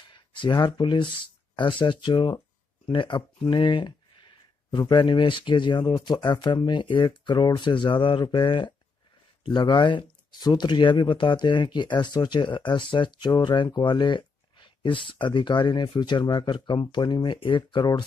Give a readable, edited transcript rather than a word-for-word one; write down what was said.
सिहार police SHO ने अपने रुपए निवेश किए। जी हाँ दोस्तों, FM में 1 करोड़ से ज़्यादा रुपए लगाए। सूत्र यह भी बताते हैं कि SHO rank वाले इस अधिकारी ने future maker company में 1 करोड़।